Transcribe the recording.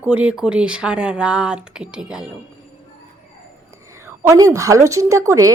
করে করে সারা রাত কেটে গেল। অনেক ভালো চিন্তা করে।